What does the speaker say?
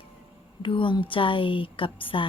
ดวงใจกับสา